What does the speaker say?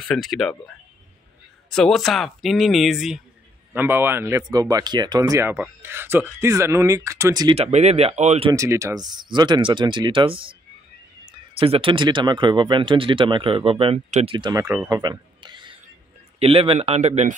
Different kidogo. So what's up? Ni nini hizi? Number one, let's go back here. Tuanzie hapa. So this is a Nuniq 20 liter. By the way, they are all 20 liters. Zote ni za 20 liters. So it's a 20 liter microwave oven, 20 liter microwave oven, 20 liter microwave oven. 1100.